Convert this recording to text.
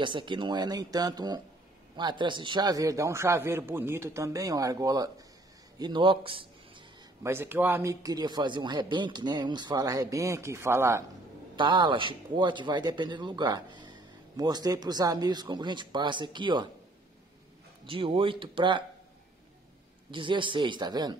Essa aqui não é nem tanto uma trança de chaveiro, dá um chaveiro bonito também, uma argola inox. Mas aqui o amigo queria fazer um rebenque, né? Uns falam rebenque, fala tala, chicote, vai depender do lugar. Mostrei para os amigos como a gente passa aqui, ó, de 8 para 16, tá vendo?